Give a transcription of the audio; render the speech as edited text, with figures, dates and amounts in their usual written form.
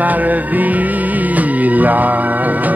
Vila.